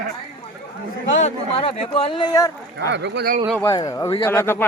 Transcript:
હા, તું મારા ભેગો હાલ ને યાર. હા, ભેગો ચાલુ છો ભાઈ. હવે.